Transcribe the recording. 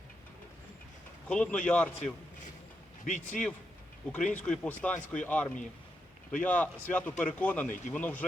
Холодноярців, бійців Української повстанської армії, то я свято переконаний, і воно вже.